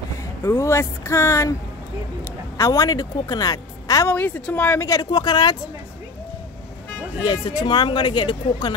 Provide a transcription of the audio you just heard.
Roast corn. I wanted the coconut. I always say tomorrow I get the coconut. Yeah, so tomorrow I'm gonna get the coconut.